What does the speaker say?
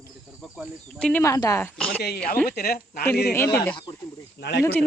ತಿಂಡಿ ಮಾಡ್ದ? ಮತ್ತೆ ಯಾವಾಗ ಬರ್ತೀರ? ತಿಂಡಿ ಏನು ತಿಂದೆ? ನಾಳೆ. ಇನ್ನೂ.